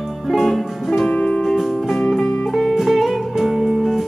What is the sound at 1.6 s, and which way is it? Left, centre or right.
Music, centre.